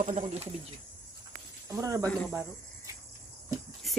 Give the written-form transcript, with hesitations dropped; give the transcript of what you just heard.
Papunta ko doon sa video. Amura na ba ang mga baro?